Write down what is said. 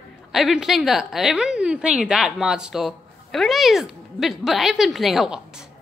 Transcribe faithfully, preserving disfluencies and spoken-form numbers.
I've been playing that. I haven't been playing that much though. I realize, but, but I've been playing a lot.